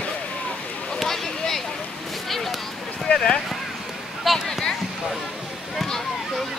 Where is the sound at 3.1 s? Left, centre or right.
Left.